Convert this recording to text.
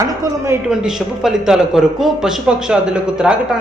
అనుకూలమైనటువంటి శుభ ఫలితాల కొరకు పశుపక్షాదులకు త్రాగటానికి.